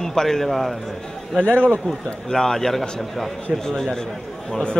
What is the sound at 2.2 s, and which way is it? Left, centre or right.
A man's voice, centre.